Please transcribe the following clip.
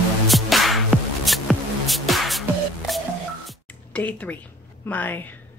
Day 3. My